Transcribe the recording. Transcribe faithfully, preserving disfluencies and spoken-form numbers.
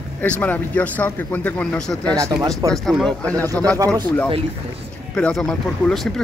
Es maravilloso que cuente con nosotras. En a tomar por culo. Pero a tomar por culo. Felices. Pero a tomar por culo siempre.